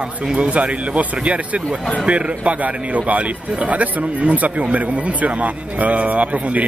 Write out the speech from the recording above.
Samsung usare il vostro Gear S2 per pagare nei locali. Adesso non sappiamo bene come funziona, ma approfondiremo.